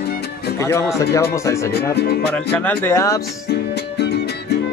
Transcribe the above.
Porque ya vamos a desayunar. Para el canal de apps.